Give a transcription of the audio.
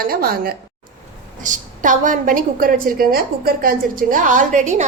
வாங்க. Stove on பண்ணி cooker வச்சுருக்கேங்க. குக்கர் காஞ்சிருச்சுங்க. ஆல்ரெடி நான்